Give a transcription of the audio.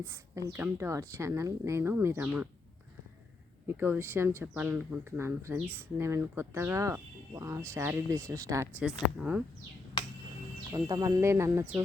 Welcome to our channel. నేను మీ రమ. మీకు విషయం చెప్పాలనుకుంటున్నాను ఫ్రెండ్స్. నేను కొత్తగా శారీ బిజినెస్ స్టార్ట్ చేశాను. కొంతమంది నన్ను.